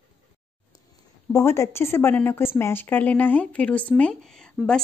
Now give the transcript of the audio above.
बहुत अच्छे से बनाना को स्मैश कर लेना है। फिर उसमें बस।